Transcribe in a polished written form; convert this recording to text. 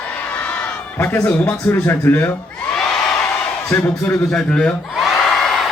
밖에서 음악 소리 잘 들려요? 제 목소리도 잘 들려요?